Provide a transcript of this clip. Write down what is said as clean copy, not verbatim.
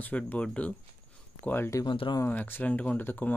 MOSFET board quality మాత్రం ఎక్సలెంట్గా ఉంటుంది.